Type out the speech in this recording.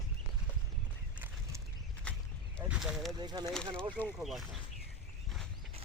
এই যে দেখেন, এই যে এখানে এখানে অসংখ্য বাসা।